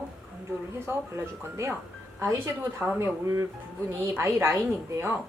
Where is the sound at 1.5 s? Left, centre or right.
Right.